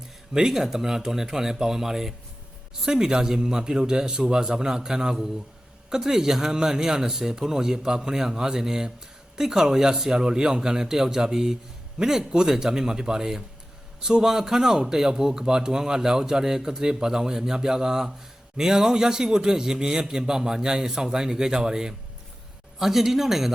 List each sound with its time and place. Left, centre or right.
0.3 s a man's voice: centre